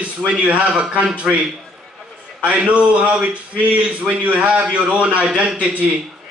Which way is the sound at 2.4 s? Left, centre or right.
Right.